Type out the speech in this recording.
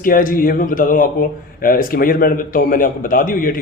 क्या है जी, ये मैं बता दूँ आपको। इसकी मेजरमेंट तो मैंने आपको बता दी हुई है, ठीक।